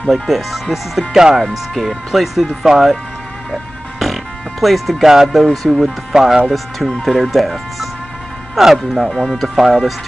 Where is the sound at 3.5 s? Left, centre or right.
Centre.